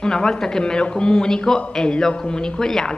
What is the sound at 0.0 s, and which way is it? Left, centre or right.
A woman's voice, centre.